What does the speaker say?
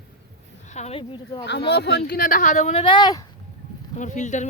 আমি ভিডিও তো আমিও ফোন কিনা দেখা দেবো না রে। আমার ফিল্টার।